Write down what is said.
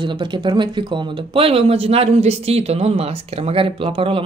Perché per me è più comodo. Poi immaginare un vestito, non maschera, magari la parola.